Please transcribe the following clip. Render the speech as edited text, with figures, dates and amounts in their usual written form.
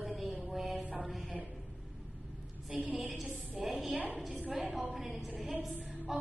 The knee away from the hip. So you can either just stay here, which is great, opening into the hips, or